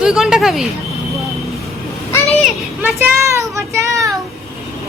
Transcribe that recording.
তুই কোনটা খাবি? আরে বাঁচাও বাঁচাও।